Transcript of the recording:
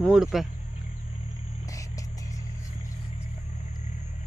Mood पे।